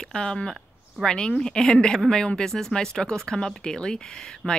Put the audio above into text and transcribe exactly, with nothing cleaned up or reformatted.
Um, running and having my own business, my struggles come up daily. My